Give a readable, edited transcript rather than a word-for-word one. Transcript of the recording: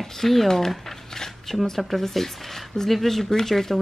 Aqui, ó, deixa eu mostrar pra vocês. Os livros de Bridgerton,